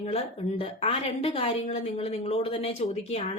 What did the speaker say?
ഉണ്ട്. ആ രണ്ട് കാര്യങ്ങൾ നിങ്ങൾ നിങ്ങളോട് തന്നെ ചോദിക്കുകയാണ്.